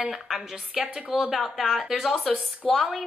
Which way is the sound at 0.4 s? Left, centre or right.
Centre.